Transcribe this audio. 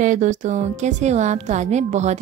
दोस्तों, कैसे हो आप? तो आज मैं बहुत